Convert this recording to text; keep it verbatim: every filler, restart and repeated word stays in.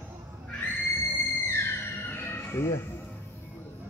सही है।